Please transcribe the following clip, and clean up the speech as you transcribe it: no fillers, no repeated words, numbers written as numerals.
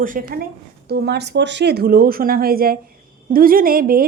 সেখানে তোমার স্পর্শে ধুলোও সোনা হয়ে যায়। দুজনে বেশ।